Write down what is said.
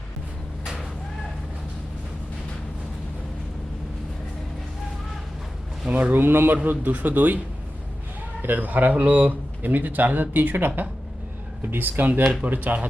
আমার room number হলো 202। এটার ভাড়া হলো এমনিতে 4300 টাকা, তো ডিসকাউন্ট দেওয়ার পরে চার